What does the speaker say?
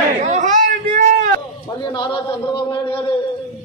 మళ్ళీ నారా చంద్రబాబు నాయుడు గారి.